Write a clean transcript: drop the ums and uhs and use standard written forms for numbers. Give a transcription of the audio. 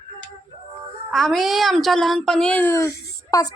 आम्ही आमच्या लहानपणी पाच.